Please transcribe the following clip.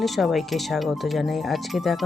সবাইকে স্বাগত জানাই। আজকে দেখা।